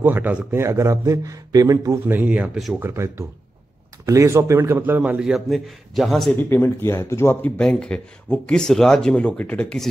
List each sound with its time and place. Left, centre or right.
0.0 s a man's voice: right
0.5 s speech: right
2.0 s speech: centre
2.8 s speech: right
5.2 s a man's voice: centre
6.5 s speech: left
7.4 s speech: centre